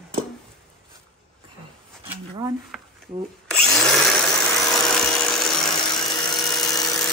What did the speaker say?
Okay, grinder on. Ooh.